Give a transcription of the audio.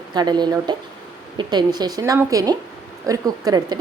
കടലയിലോട്ട് ഇട്ടതിന് ശേഷം നമുക്കിനി ഒരു കുക്കർ എടുത്തിട്ട്.